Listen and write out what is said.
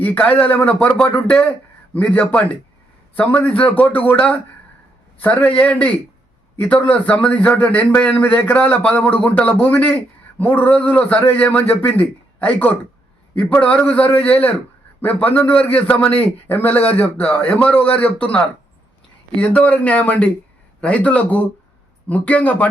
ఈ కాగితాలు ఏమైనా పొరపాటు ఉంటే మీరు చెప్పండి. సంబంధించిన కోర్టు కూడా సర్వే చేయండి. ఇతరులకు సంబంధించినటువంటి 88 ఎకరాల 13 గుంటల భూమిని 3 రోజుల్లో సర్వే చేయమని చెప్పింది హైకోర్టు. ఇప్పటి వరకు సర్వే చేయలేరు. మేము 19 వరకు చేస్తామని ఎమ్మెల్యే గారు ఎంఆర్ఓ గారు చెప్తున్నారు. ఇది ఎంతవరకు న్యాయం అండి? రైతులకు ముఖ్యంగా.